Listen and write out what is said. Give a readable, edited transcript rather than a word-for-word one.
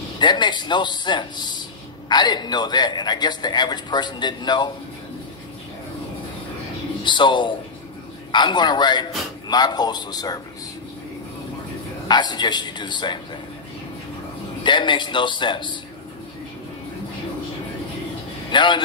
That makes no sense. I didn't know that, and I guess the average person didn't know. So I'm going to write my postal service. I suggest you do the same thing. That makes no sense. Not only